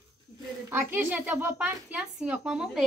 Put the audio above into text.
Aqui, gente, eu vou partir assim, ó, com a mão mesmo.